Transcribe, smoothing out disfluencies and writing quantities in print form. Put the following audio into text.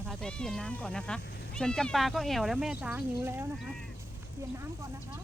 นะคะแต่เปลี่ยนน้ำก่อนนะคะ ส่วนจำปาก็แอวแล้วแม่จ๋าหิวแล้วนะคะ เปลี่ยนน้ำก่อนนะคะ